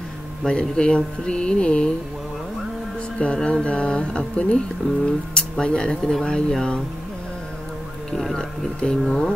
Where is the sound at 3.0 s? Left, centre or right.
Left.